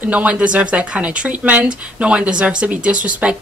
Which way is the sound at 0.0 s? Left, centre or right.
Right.